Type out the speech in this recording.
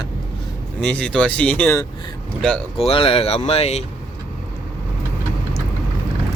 Ni situasinya budak korang lah ramai.